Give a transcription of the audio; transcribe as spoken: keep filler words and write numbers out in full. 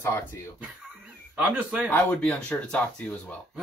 Talk to you. I'm just saying. I would be unsure to talk to you as well.